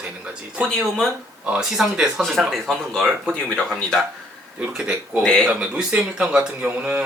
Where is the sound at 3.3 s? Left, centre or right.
Centre.